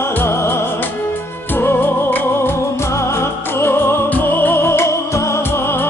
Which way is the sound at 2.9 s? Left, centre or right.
Left.